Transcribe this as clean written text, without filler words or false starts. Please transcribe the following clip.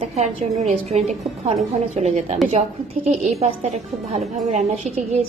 খাওয়ার জন্য রেস্টুরেন্টে খুব ঘন ঘন চলে যেতাম। যখন থেকে এই পাস্তাটা খুব ভালোভাবে রান্না শিখে গিয়েছি।